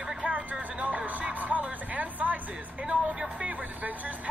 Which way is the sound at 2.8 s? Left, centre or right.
Right.